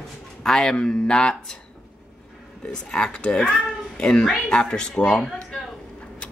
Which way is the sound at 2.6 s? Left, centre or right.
Centre.